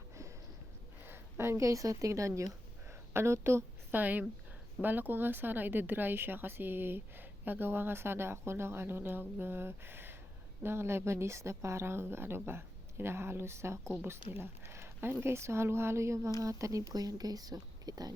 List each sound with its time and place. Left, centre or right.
1.0 s speech: right
3.9 s a woman's voice: right
16.4 s speech: right
16.9 s speech: right